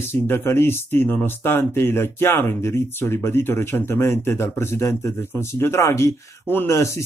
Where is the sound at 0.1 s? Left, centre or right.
Left.